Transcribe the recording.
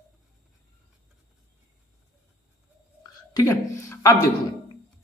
ठीक है, अब देखो।